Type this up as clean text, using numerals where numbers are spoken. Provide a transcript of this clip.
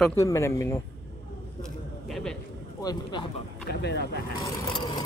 On 10 minuuttia. Kävellään vähän.